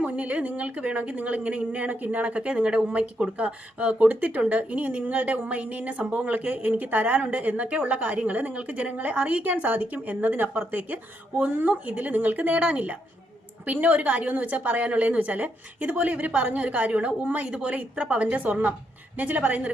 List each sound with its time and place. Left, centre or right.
0.0 s a woman's voice: right